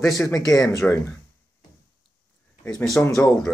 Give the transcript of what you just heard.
This is my games room. It's my son's old